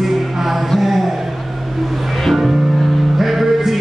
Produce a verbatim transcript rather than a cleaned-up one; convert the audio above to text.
I had. Everything.